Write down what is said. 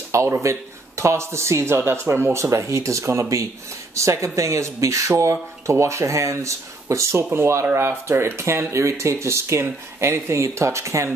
Out of it. Toss the seeds out. That's where most of the heat is going to be. Second thing is be sure to wash your hands with soap and water after. It can irritate your skin. Anything you touch can.